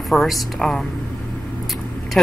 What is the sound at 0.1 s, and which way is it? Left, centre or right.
Speech, centre.